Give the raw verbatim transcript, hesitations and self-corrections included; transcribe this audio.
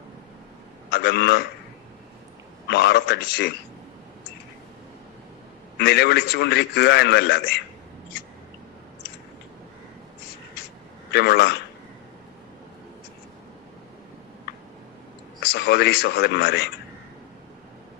അകന്ന് മാറത്തടിച്ച് നിലവിളിച്ചുകൊണ്ടിരിക്കുക എന്നല്ലാതെ. പ്രിയമുള്ള സഹോദരി സഹോദരന്മാരെ,